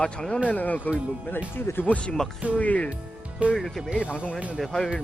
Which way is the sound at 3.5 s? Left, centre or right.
Centre.